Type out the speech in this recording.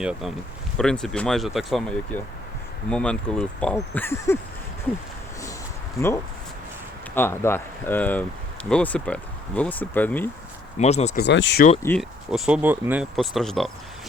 Я там, в принципі, майже так само, як я в момент, коли впав. Ну, да, велосипед. Велосипед мій, можна сказати, що і особо не постраждав.